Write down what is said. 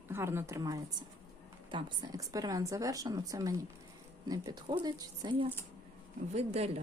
Гарно тримається. Так, все, експеримент завершено, це мені не підходить, це я видаляю.